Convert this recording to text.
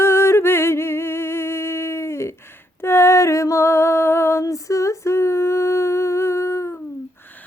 Beni, dermansızım.